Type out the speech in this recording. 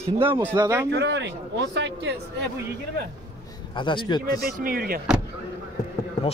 Kimdan bu, sizlardanmi? Ko'ravering. 18, bu 20. Adashib ketdingiz. 25 ming yurgan.